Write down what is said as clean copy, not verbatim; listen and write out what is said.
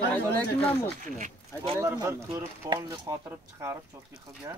Haydolayapmanmi o'zi shuni? Bolalar bir ko'rib, polni qotirib chiqarib, cho'tki qilgan.